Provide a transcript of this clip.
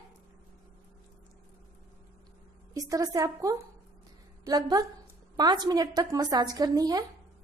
इस तरह से आपको लगभग 5 मिनट तक मसाज करनी है।